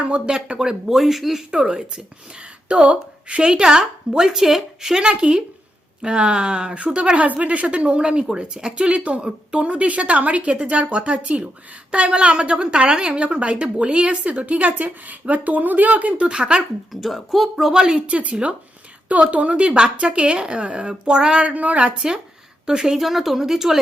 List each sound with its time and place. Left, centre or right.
0.3 s a woman's voice: right
0.9 s a woman's voice: centre
1.5 s a woman's voice: centre
4.3 s a woman's voice: centre; by 16.3 s right
16.3 s a woman's voice: right
16.9 s a woman's voice: centre
17.7 s speech: centre
17.9 s a woman's voice: right; by 21.4 s centre
21.4 s a woman's voice: right
22.6 s a woman's voice: centre
23.0 s a woman's voice: centre